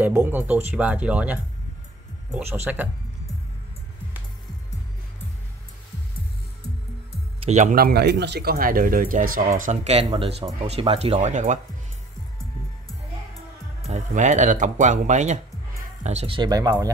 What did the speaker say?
Bốn con Toshiba chữ đỏ nha, bốn sổ sách á. Thì dòng 5000X nó sẽ có hai đời, đời chè sò Sanken và đời sò Toshiba chữ đỏ nha các bác. Đấy, thì máy đây là tổng quan của máy nha. Đấy, sexy 7 màu nha.